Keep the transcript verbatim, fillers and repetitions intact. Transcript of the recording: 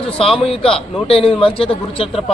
సామూహిక నూట ఎనిమిది మంది చేత గురుచరిత్ర.